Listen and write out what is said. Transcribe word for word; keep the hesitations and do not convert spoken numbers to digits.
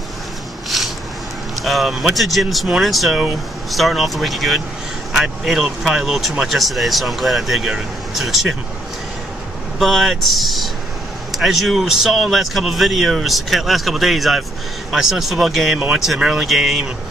Um, went to the gym this morning, so starting off the week good. I ate a little, probably a little too much yesterday, so I'm glad I did go to, to the gym. But as you saw in the last couple of videos, last couple of days, I've my son's football game, I went to the Maryland game.